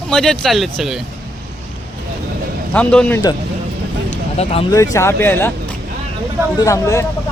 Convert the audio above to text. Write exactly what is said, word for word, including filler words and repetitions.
मजेत चाललेत सगळे. थांब दोन मिनटं. आता थांबलोय चहा प्यायला. कुठे थांबलोय?